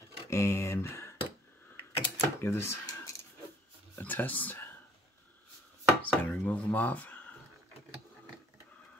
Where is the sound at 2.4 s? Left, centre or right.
Left.